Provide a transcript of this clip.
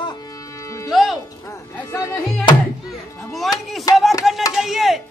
गुरुदेव, ऐसा नहीं है, भगवान की सेवा करना चाहिए।